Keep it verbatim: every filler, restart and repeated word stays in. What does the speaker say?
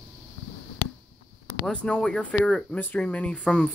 Let us know what your favorite mystery mini from